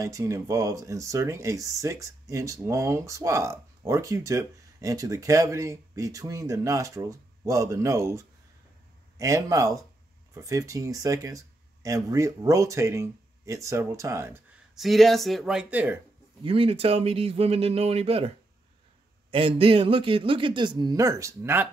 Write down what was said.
Involves inserting a 6-inch long swab or Q-tip into the cavity between the nostrils, well, the nose and mouth for 15 seconds and rotating it several times. See, that's it right there. You mean to tell me these women didn't know any better? And then look at this nurse not